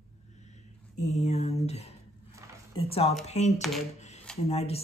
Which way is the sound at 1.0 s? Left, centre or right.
Centre.